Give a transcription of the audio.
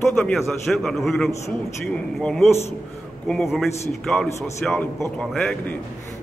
Todas as minhas agendas no Rio Grande do Sul, tinha um almoço com o movimento sindical e social em Porto Alegre.